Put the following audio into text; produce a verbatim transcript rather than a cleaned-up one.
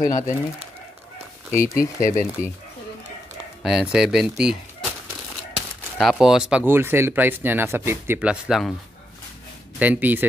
Natin eh. eighty, seventy. Ayan, seventy. Tapos, pag wholesale price niya, nasa fifty plus lang. ten pieces.